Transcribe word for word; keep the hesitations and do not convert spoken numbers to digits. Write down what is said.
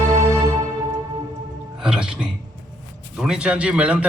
Rajni. Dhuni Chand ji ملن تے۔